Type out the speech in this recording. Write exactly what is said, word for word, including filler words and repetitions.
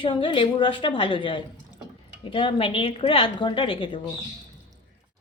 সঙ্গে লেবুর রসটা ভালো যায়। এটা ম্যারিনেট করে আধ ঘন্টা রেখে দেবো।